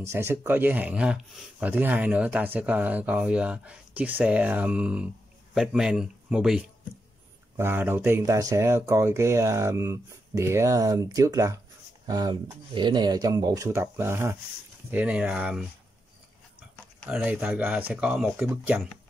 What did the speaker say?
Sản xuất có giới hạn ha. Và thứ hai nữa ta sẽ coi chiếc xe Batman Mobile. Và đầu tiên ta sẽ coi cái đĩa trước là đĩa này là trong bộ sưu tập ha. Đĩa này là ở đây ta sẽ có một cái bức tranh.